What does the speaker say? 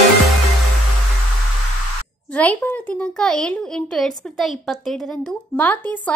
ರವಿವಾರ ದಿನಾಂಕ 7/8/2022ರಂದು ಮಾತೆ.